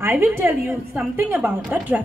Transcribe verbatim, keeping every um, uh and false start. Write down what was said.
I will tell you something about the traffic.